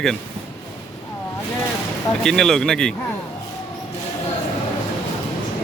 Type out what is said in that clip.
কেন? কিনে লোক নাকি?